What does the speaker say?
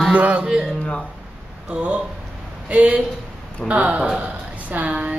4、5、1、2、3。